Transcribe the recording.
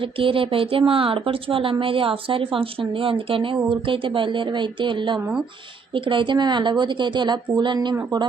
రేపైతే మా ఆడపడుచు వాళ్ళ అమ్మాయిది half sorry function ఉంది. అందుకనే ఊరికైతే బయలుదేరి అయితే వెళ్ళాము. ఇక్కడైతే మేము వెళ్ళబోతుకైతే ఇలా పూలన్నీ కూడా.